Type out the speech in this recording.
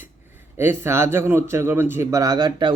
এই সা যখন উচ্চারণ করবেন জিহ্বার আগারটা।